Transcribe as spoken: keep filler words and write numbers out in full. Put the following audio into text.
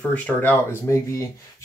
First start out is maybe